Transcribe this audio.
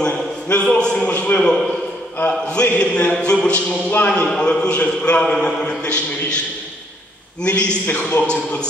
Не зовсім, можливо, вигідне в виборчому плані, але дуже правильне політичне рішення. Не лізьте, хлопці, до